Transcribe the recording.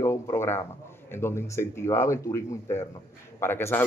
Un programa en donde incentivaba el turismo interno para que esas